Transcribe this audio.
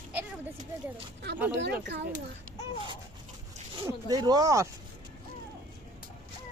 এটার মধ্যে সিপে দিয়ে দাও। আবু ধরো খাও। এই রস।